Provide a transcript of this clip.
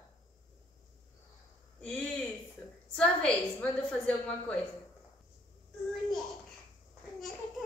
Isso. Sua vez, manda eu fazer alguma coisa. Boneca. Boneca.